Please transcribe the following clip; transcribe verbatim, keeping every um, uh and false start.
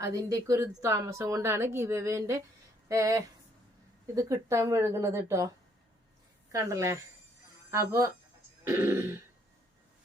അതിന്റെയൊക്കെ ഒരു താമസം കൊണ്ടാണ് ഗിവ് അവേന്റെ ഇത് കിട്ടാൻ വഴുകണത് കേട്ടോ. കണ്ടല്ലേ? അപ്പോൾ.